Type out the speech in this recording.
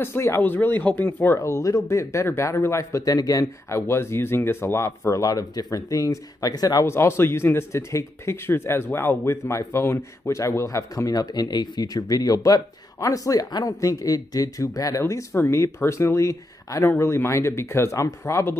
Honestly, I was really hoping for a little bit better battery life, but then again, I was using this a lot for a lot of different things. Like I said, I was also using this to take pictures as well with my phone, which I will have coming up in a future video. But honestly, I don't think it did too bad. At least for me personally, I don't really mind it because I'm probably